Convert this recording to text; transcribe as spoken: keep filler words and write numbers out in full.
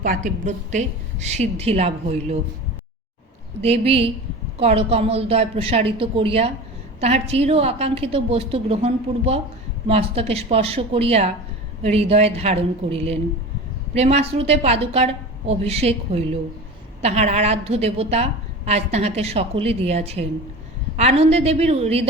পাতিব্রত্যে সিদ্ধি লাভ হইল। দেবী করকমলদ্বয় প্রসারিত করিয়া তাহার চির আকাঙ্ক্ষিত বস্তু গ্রহণপূর্বক মস্তকে স্পর্শ করিয়া হৃদয়ে ধারণ করিলেন। প্রেমাশ্রুতে পাদুকার অভিষেক হইল। তাহার আরাধ্য দেবতা আজ তাহাকে সকলই দিয়াছেন। আনন্দে দেবীর হৃদয়।